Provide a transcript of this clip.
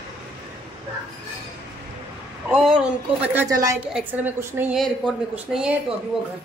और उनको पता चला है कि एक्सरे में कुछ नहीं है, रिपोर्ट में कुछ नहीं है, तो अभी वो घर।